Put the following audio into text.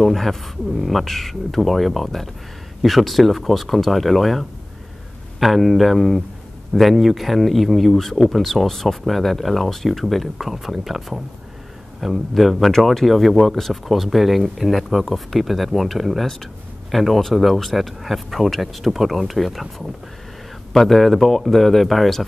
Don't have much to worry about that. You should still, of course, consult a lawyer, and then you can even use open source software that allows you to build a crowdfunding platform. The majority of your work is, of course, building a network of people that want to invest and also those that have projects to put onto your platform. But the barriers are